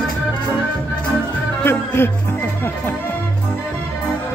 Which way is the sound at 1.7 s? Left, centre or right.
Left.